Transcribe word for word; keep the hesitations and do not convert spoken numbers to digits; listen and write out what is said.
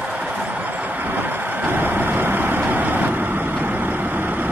(no speech)